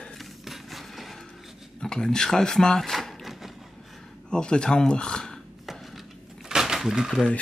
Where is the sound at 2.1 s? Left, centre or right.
Centre.